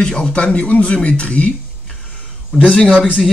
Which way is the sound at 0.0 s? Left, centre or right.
Centre.